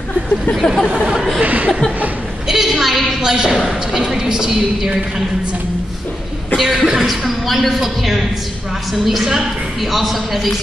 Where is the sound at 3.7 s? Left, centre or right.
Centre.